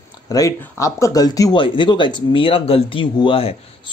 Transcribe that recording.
Right. आपका गलती हुआ है, देखो गाइस मेरा गलती हुआ है।